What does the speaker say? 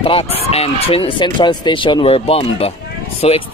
Tracks and central station were bombed. So.